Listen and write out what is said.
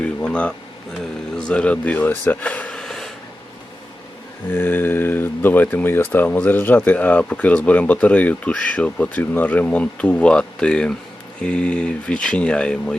І вона зарядилася. Давайте ми її ставимо заряджати, а поки розберемо батарею, ту, що потрібно ремонтувати, і відчиняємо.